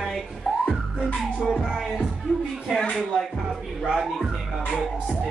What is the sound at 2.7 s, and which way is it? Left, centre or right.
Speech, centre.